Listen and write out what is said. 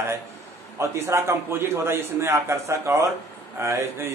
है। और तीसरा कंपोजिट होता है जिसमें आकर्षक और